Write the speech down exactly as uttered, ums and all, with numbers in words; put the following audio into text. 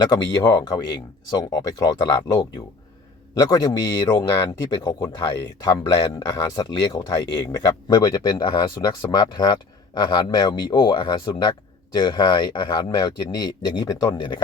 แล้วก็มียี่ห้อของเขาเอง ส่งออกไปครองตลาดโลกอยู่ แล้วก็ยังมีโรงงานที่เป็นของคนไทยทำแบรนด์อาหารสัตว์เลี้ยงของไทยเองนะครับ ไม่ว่าจะเป็นอาหารสุนัขสมาร์ทฮาร์ทอาหารแมวมีโอ อาหารสุนัขเจอไฮอาหารแมวเจนนี่ อย่างนี้เป็นต้นเนี่ยนะครับ